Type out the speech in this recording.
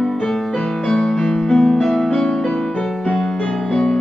(no speech)